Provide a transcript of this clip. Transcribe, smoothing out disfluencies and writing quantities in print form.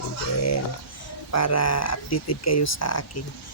bell para updated kayo sa aking